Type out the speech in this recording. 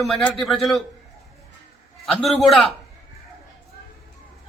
Minority ప్రజలు అందరూ కూడా.